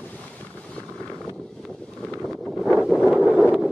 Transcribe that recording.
(no speech)